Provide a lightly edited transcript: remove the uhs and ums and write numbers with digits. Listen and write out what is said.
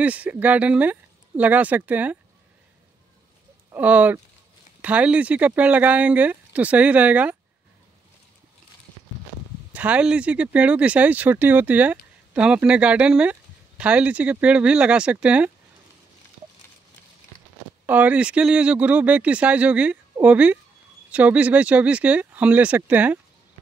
इस गार्डन में लगा सकते हैं। और थाई लीची का पेड़ लगाएंगे तो सही रहेगा। थाई लीची के पेड़ों की साइज़ छोटी होती है, तो हम अपने गार्डन में थाई लीची के पेड़ भी लगा सकते हैं। और इसके लिए जो ग्रो बैग की साइज़ होगी वो भी 24 बाई 24 के हम ले सकते हैं।